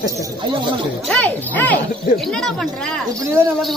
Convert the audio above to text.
ஐயா வணக்கம். ஏய் ஏய், என்னடா பண்ற? இப்ப நீ தான்.